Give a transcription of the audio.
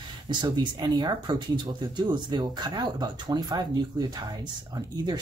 And so these NER proteins, what they'll do is they will cut out about 25 nucleotides on either